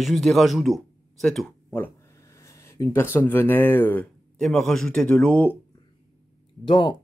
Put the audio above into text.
Juste des rajouts d'eau, c'est tout. Voilà. Une personne venait et m'a rajouté de l'eau dans